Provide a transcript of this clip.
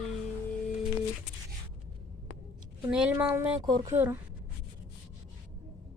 Bunu elime almaya korkuyorum.